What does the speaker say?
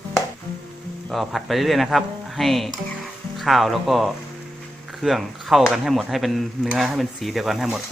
ก็ผัดไปเรื่อยๆนะครับ ให้ ข้าวแล้วก็ เครื่องเข้ากันให้หมดให้เป็นเนื้อให้เป็นสีเดียวกันให้หมด